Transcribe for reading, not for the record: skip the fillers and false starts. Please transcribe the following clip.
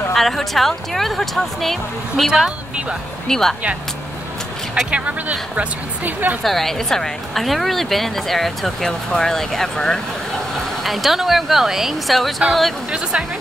At a hotel. Do you remember the hotel's name? Niwa? Hotel Niwa. Niwa. Yeah. I can't remember the restaurant's name though. It's all right. It's all right. I've never really been in this area of Tokyo before, like ever. I don't know where I'm going, so we're just gonna like. There's a sign right